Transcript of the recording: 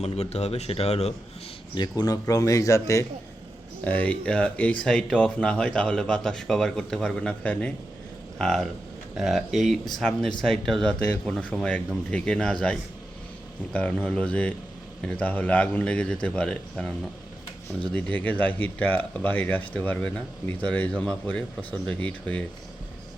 করতে হবে, সেটা হলো যে কোনো ক্রমেই যাতে এই সাইডটা অফ না হয়, তাহলে বাতাস কভার করতে পারবে না ফ্যানে। আর এই সামনের সাইডটাও যাতে কোনো সময় একদম ঢেকে না যায়, কারণ হলো যে তাহলে আগুন লেগে যেতে পারে। কারণ যদি ঢেকে যায় হিটটা বাইরে আসতে পারবে না, ভিতরে জমা পড়ে প্রচণ্ড হিট হয়ে।